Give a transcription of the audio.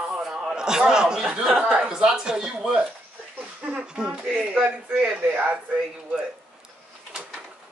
No, we do. Because I tell you what. He studied saying that. I tell you what.